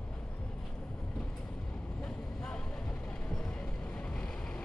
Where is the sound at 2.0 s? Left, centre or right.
Centre.